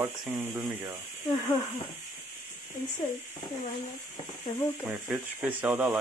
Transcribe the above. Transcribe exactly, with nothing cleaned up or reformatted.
Unboxing do Miguel. É isso aí, tem mais nada. Já voltou. Um efeito especial da live.